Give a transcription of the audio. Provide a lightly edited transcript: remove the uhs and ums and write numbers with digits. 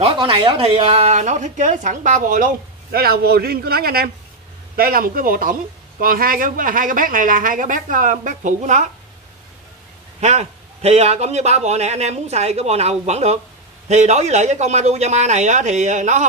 Đó, con này thì nó thiết kế sẵn ba vòi luôn. Đây là vòi riêng của nó nha anh em. Đây là một cái vòi tổng, còn hai cái bát này là hai cái bát phụ của nó ha. Thì cũng như ba vòi này anh em muốn xài cái vòi nào vẫn được. Thì đối với lại cái con Maruyama này á, thì nó.